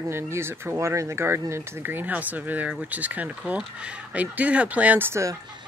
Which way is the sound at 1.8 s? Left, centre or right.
Right.